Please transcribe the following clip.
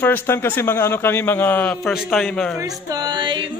First time kasi mga ano kami, mga first timer. First time.